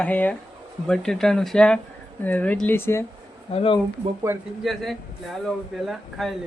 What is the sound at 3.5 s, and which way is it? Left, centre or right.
Speech, left.